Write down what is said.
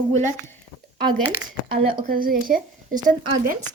Ogóle agent, ale okazuje się, że ten agent